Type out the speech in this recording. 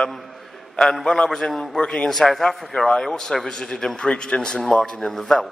And when I was working in South Africa, I also visited and preached in St. Martin in the Veldt.